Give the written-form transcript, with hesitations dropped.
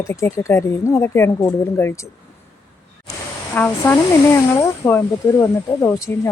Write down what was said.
ഏത്തക്കയൊക്കെ കരുതിയിരുന്നു. അതൊക്കെയാണ് കൂടുതലും കഴിച്ചത്. അവസാനം പിന്നെ ഞങ്ങൾ കോയമ്പത്തൂർ വന്നിട്ട് ദോശയും.